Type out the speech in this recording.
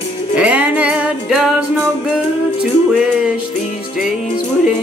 And it does no good to wish these days would end.